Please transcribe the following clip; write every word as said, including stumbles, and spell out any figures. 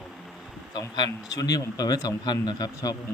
สองพันชุดนี้ผมเปิดไว้สองพันนะครับ ชอบองค์